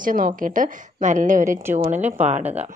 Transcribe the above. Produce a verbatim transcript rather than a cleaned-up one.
നോക്കിയിട്ട് നല്ലൊരു ട്യൂണിൽ പാടുക.